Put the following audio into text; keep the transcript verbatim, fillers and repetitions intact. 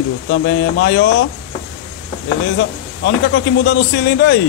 Também é maior, beleza? A única coisa que muda no cilindro aí.